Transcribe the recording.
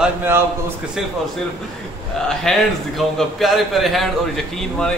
आज मैं आपको उसके सिर्फ और सिर्फ हैंड्स दिखाऊंगा, प्यारे प्यारे हैंड्स। और यकीन माने।